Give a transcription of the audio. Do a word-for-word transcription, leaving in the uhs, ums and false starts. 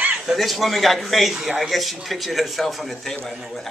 So this woman got crazy. I guess she pictured herself on the table. I don't know what happened.